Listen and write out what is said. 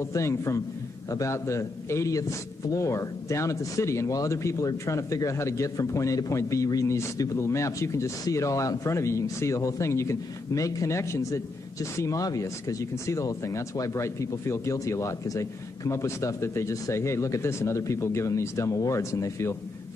Thing from about the 80th floor down at the city, and while other people are trying to figure out how to get from point A to point B reading these stupid little maps, you can just see it all out in front of you. You can see the whole thing, and you can make connections that just seem obvious because you can see the whole thing. That's why bright people feel guilty a lot, because they come up with stuff that they just say, hey, look at this, and other people give them these dumb awards, and they feel